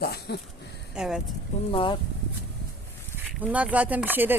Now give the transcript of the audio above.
Evet. Bunlar Bunlar zaten bir şeyler.